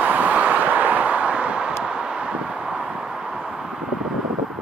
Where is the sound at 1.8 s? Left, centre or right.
Centre.